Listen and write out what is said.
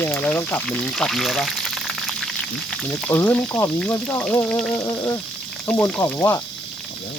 ยังไงเราต้องกลับเหมือนกลับเนื้อปะ มันจะมันกรอบอย่างนี้ว่ะพี่ต้อเออข้างบนกรอบแล้วว่า แล้ว